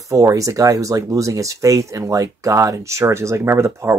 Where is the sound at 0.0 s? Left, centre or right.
Right.